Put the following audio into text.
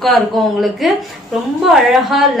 இருக்கும் உங்களுக்கு. ரொம்ப அழகா.